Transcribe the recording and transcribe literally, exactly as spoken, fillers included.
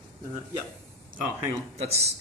Uh, yeah. Oh, hang on. That's.